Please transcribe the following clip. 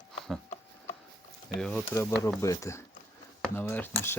Його треба робити. На верхній ще.